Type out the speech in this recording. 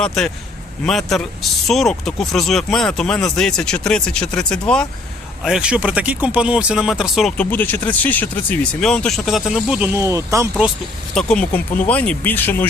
Брати метр 40, таку фрезу, як в мене, то в мене, здається, чи 30, чи 32. А якщо при такій компоновці на метр 40, то буде чи 36, чи 38. Я вам точно казати не буду, ну там просто в такому компонуванні більше ножів.